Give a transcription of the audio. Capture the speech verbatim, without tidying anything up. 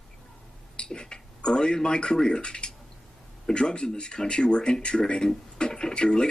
Early in my career, the drugs in this country were entering through Lake